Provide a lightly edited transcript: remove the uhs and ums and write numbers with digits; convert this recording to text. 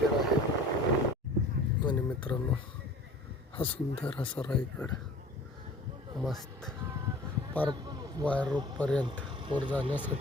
आहे. आणि मित्रांनो, हा सुंदर असा रायगड मस्त पार वायर रोपपर्यंत वर जाण्यासाठी.